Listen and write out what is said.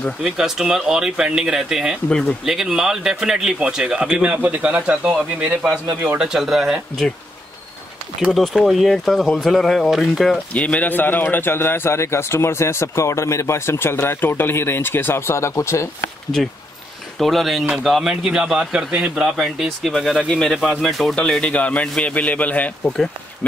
क्योंकि कस्टमर और भी पेंडिंग रहते हैं। बिल्कुल। लेकिन माल डेफिनेटली पहुंचेगा। अभी मैं आपको दिखाना चाहता हूँ, अभी मेरे पास में अभी ऑर्डर चल रहा है। जी, क्योंकि दोस्तों ये एक तरह से होलसेलर है और इनका ये मेरा सारा ऑर्डर चल रहा है, सारे कस्टमर्स हैं, सबका ऑर्डर मेरे पास चल रहा है। टोटल ही रेंज के हिसाब सारा कुछ है जी। टोटल रेंज में गारमेंट की जहाँ बात करते हैं, ब्रा पैंटीज की वगैरह की, मेरे पास में total AD garment भी अवेलेबल है। ओके।